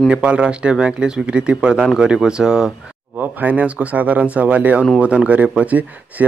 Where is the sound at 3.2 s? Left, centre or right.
Right.